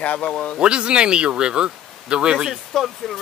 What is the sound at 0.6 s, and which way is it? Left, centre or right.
Speech, right.